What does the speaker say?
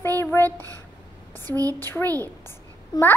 Favorite sweet treat.